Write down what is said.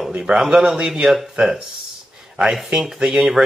Libra, I'm going to leave you at this. I think the universe